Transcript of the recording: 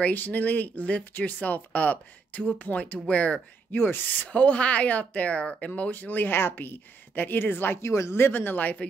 Vibrationally lift yourself up to a point to where you are so high up there, emotionally happy, that it is like you are living the life of